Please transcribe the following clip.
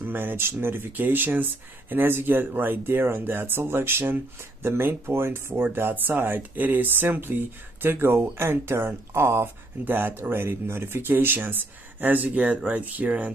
Manage notifications, and as you get right there on that selection, the main point for that site, it is simply to go and turn off that Reddit notifications. As you get right here and